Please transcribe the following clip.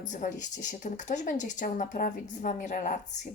Odzywaliście się. Ten ktoś będzie chciał naprawić z Wami relacje.